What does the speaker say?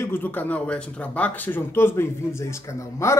Amigos do canal Edson Trabaca, sejam todos bem-vindos a esse canal maravilhoso.